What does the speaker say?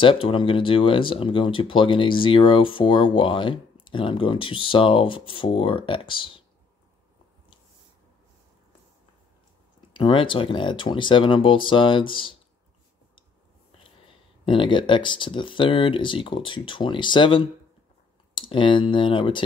Except what I'm going to do is I'm going to plug in a 0 for y, and I'm going to solve for x. All right, so I can add 27 on both sides, and I get x to the third is equal to 27. And then I would take